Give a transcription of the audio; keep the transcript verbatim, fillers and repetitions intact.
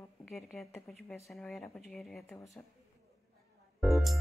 गिर गए थे, कुछ बेसन वगैरह कुछ गिर गए थे वो सब।